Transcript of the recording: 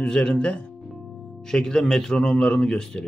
Üzerinde şu şekilde metronomlarını gösteriyor.